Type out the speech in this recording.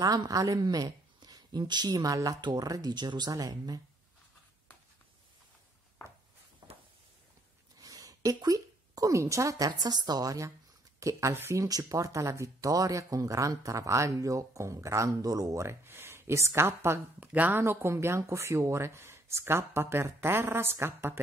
Alemmè, in cima alla torre di Gerusalemme. E qui comincia la terza storia, che al fin ci porta la vittoria con gran travaglio, con gran dolore. E scappa Gano con bianco fiore, scappa per terra, scappa per